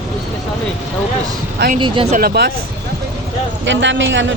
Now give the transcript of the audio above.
Sa ano eh, sa office. Ay, hindi dyan sa labas. Diyan daming ano.